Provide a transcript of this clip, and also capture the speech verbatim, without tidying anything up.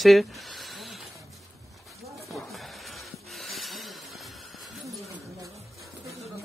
Here.